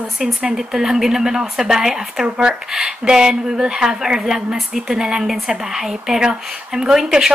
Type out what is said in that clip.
Since nandito lang din naman ako sa bahay after work, then we will have our Vlogmas dito na lang din sa bahay. Pero I'm going to show